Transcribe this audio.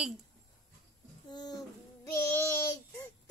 Big.